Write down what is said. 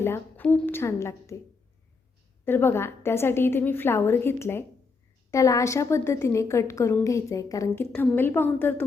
खूप छान लागते. तर बघा, त्यासाठी इथे मी फ्लावर घेतला आहे, त्याला अशा पद्धतीने कट करून घ्यायचं आहे, कारण की थंबनेल पाहून तर.